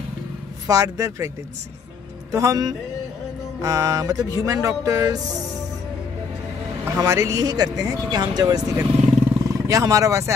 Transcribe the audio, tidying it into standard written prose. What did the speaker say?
Further pregnancy. तो हम मतलब ह्यूमन डॉक्टर्स हमारे लिए ही करते हैं, क्योंकि हम ज़बरदस्ती करते हैं या हमारा वैसा।